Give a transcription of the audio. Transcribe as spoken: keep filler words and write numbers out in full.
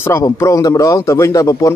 ស្រស់បំព្រងតែម្ដងទៅវិញដោយប្រពន្ធ។